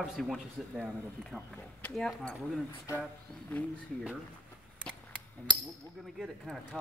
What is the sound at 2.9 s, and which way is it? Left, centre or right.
Speech, left.